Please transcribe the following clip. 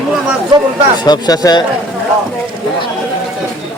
সবশেষে।